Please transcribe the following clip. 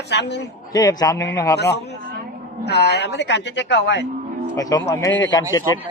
31 KF31นะครับเนาะ ผสมอเมริกัน779ไว้ ผสมอเมริกัน77